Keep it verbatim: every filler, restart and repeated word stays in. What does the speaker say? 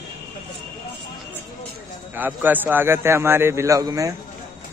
आपका स्वागत है हमारे ब्लॉग में।